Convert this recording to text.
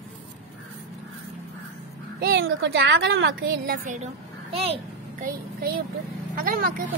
ஏய், இங்க கொஞ்சம் அகலமாக்கு எல்லா சைடும். ஏய், கை விட்டு அகலமாக்கு.